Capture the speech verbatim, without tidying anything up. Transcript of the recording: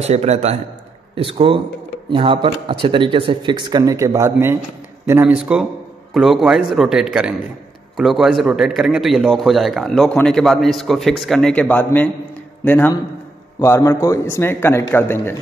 Shape रहता है। इसको यहाँ पर अच्छे तरीके से फिक्स करने के बाद में then हम इसको क्लॉकवाइज रोटेट करेंगे। क्लॉकवाइज रोटेट करेंगे तो ये लॉक हो जाएगा। लॉक होने के बाद में इसको फिक्स करने के बाद में then हम वार्मर को इसमें कनेक्ट कर देंगे।